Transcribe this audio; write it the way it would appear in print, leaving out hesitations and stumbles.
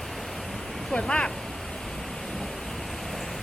สวยมาก